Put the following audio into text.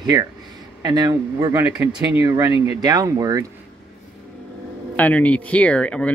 Here. And then we're going to continue running it downward underneath here, and we're going